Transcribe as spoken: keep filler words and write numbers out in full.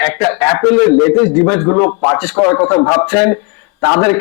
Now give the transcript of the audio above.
একটা অ্যাপেলের latest device গুলো পারচেস করার কথা ভাবছেন, তাদের।